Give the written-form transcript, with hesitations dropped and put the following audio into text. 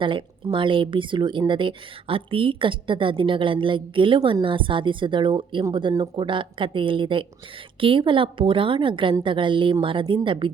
ಮಳೆ ಬಿಸಿಲು ಎನ್ನದೆ ಅತೀ ಕಷ್ಟದ ದಿನಗಳಲ್ಲಿ ಗೆಲುವನ್ನು ಸಾಧಿಸಿದಳು ಎಂಬುದನ್ನು ಕೂಡ ಕಥೆಯಲ್ಲಿದೆ. ಕೇವಲ ಪುರಾಣ ಗ್ರಂಥಗಳಲ್ಲಿ ಮರದಿಂದ ಬಿದ್ದ.